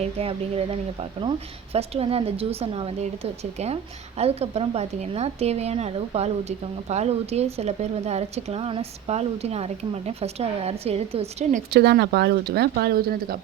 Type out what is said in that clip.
இருக்கேன் அப்படிங்கிறத நீங்கள் பார்க்கணும். ஃபஸ்ட்டு வந்து அந்த ஜூஸை நான் வந்து எடுத்து வச்சுருக்கேன். அதுக்கப்புறம் பார்த்தீங்கன்னா தேவையான அளவு பால் ஊற்றிக்கோங்க. பால் ஊற்றியே சில பேர் வந்து அரைச்சிக்கலாம். ஆனால் பால் ஊற்றி நான் அரைக்க மாட்டேன். ஃபஸ்ட்டு அதை அரைச்சி எடுத்து வச்சுட்டு நெக்ஸ்ட்டு தான் நான் பால் ஊற்றுவேன். பால் ஊற்றுனதுக்கு.